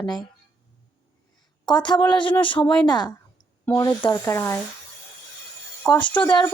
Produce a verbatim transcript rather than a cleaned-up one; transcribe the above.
নেয়। কথা বলার জন্য সময় না, মনের দরকার হয়। কষ্ট দেওয়ার।